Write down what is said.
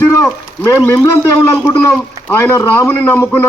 మేము మిమ్మల్ని దేవుళ్ళు అనుకుంటున్నాం, ఆయన రాముని నమ్ముకున్నాడు.